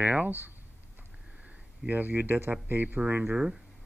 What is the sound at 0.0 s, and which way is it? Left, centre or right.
Speech, right.